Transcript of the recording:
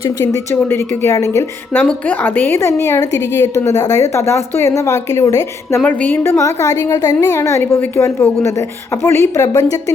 ചിന്തിച്ചു കൊണ്ടിരിക്കുകയാണെങ്കിൽ നമുക്ക് അതേ തന്നെയാണ് തിരികെ എത്തുന്നത്. അതായത് തഥാസ്തു എന്ന വാക്കിലൂടെ നമ്മൾ വീണ്ടും ആ കാര്യങ്ങൾ തന്നെയാണ് അനുഭവിക്കുവാൻ പോകുന്നത്. അപ്പോൾ ഈ പ്രപഞ്ചത്തിന്